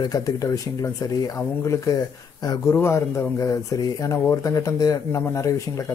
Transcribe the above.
கற்றுக்கிட்ட விஷயங்களும் சரி, அவங்களுக்கு குருவாக இருந்தவங்க சரி, ஏன்னா ஒவ்வொருத்தங்கிட்ட இருந்து நம்ம நிறைய விஷயங்களை.